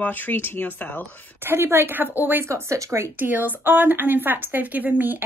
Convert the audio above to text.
Are treating yourself. Teddy Blake have always got such great deals on, and in fact they've given me